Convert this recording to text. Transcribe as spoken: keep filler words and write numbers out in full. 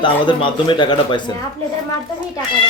তা আমাদের মাধ্যমে টাকাটা পাইছেন? হ্যাঁ, আপনাদের মাধ্যমেই টাকা।